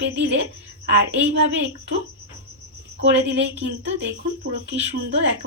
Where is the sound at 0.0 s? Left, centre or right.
Right.